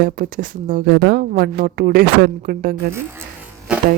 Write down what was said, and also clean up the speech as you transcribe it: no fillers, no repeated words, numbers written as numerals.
Gap వచ్చేస్తుందో కదా, 1 or 2 days అనుకుంటాం కానీ టైం.